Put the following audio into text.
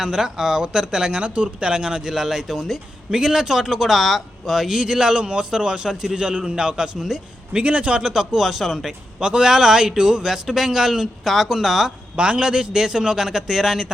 ఆంధ్ర, ఉత్తర తెలంగాణ, తూర్పు తెలంగాణ జిల్లాల్లో అయితే ఉంది. మిగిలిన చోట్ల కూడా ఈ జిల్లాలో మోస్తరు వర్షాలు, చిరుజల్లులు ఉండే అవకాశం ఉంది. మిగిలిన చోట్ల తక్కువ వర్షాలు ఉంటాయి. ఒకవేళ ఇటు వెస్ట్ బెంగాల్ నుంచి కాకుండా బంగ్లాదేశ్ దేశంలో కనుక తీరాన్ని